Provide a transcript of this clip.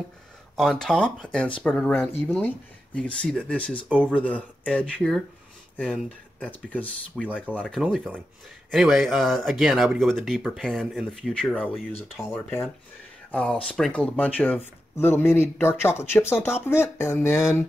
On top and spread it around evenly. You can see that this is over the edge here, and that's because we like a lot of cannoli filling. Anyway, again, I would go with a deeper pan in the future. I will use a taller pan. I'll sprinkle a bunch of little mini dark chocolate chips on top of it, and then